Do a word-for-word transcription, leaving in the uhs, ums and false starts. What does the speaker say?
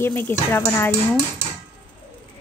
ये मैं किस तरह बना रही हूँ।